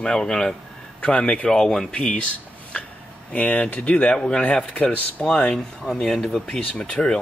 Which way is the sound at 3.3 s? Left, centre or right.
Left.